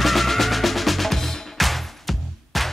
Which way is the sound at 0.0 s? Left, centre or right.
Centre.